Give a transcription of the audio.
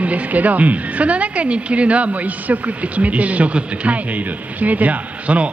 んですけど、その中に着るのはもう一色って決めてる。一色って決めている。はい、決めてる。じゃあその。